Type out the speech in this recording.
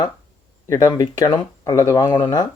இடம் விற்கணும் அல்லது வாங்கணும்னா.